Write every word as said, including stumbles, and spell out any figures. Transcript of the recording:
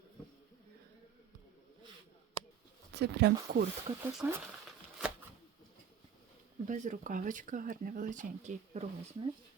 Це прям куртка така. Без рукавичка, гарний величенький розмір.